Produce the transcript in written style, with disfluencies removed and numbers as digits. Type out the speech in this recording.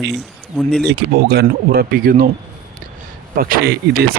മുന്നിലേക്ക് പോകാൻ ഉറപ്പിക്കുന്നു. പക്ഷേ ഇതേ.